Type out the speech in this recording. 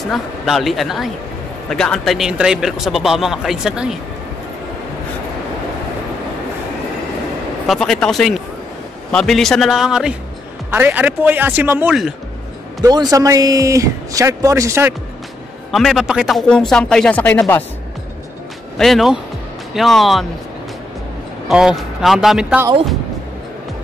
Na, dali na ay. Nag-aantay na yung driver ko sa baba mga kainsan ay. Papakita ko sa inyo. Mabilisan na lang ari. Ari po ay Asimamall. Doon sa may Shark po, ari sa Shark. Mamaya papakita ko kung saan kayo sasakay na bus. Ayan oh. Yan. Oh, ang daming tao.